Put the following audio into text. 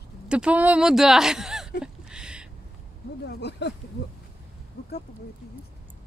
Да, по-моему, да. Ну да, выкапывает и ест.